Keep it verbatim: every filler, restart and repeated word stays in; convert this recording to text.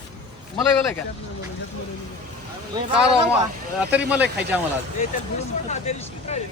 मलाई मला का का राव, मा- तरी मला खायची आम्हाला आज.